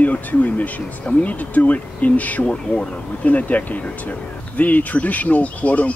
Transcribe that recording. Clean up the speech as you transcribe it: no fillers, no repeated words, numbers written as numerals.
CO2 emissions, and we need to do it in short order, within a decade or two. The traditional quote-unquote